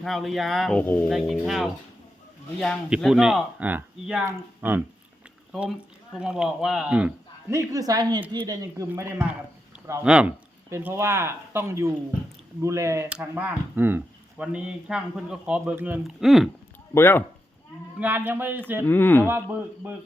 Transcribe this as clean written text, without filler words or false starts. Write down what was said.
ข้าวหรือยัง โอ้โห ได้กินข้าวหรือยัง ที่พูดนี่ แล้วก็ อีกอย่าง อืม โทรมาบอกว่า อืม นี่คือสาเหตุที่แดนยังกึมไม่ได้มากับเรา อืม เป็นเพราะว่าต้องอยู่ดูแลทางบ้าน อืม วันนี้ช่างเพิ่นก็ขอเบิกเงิน อืมบอกแล้ว งานยังไม่เสร็จ อืม แต่ว่าเบิก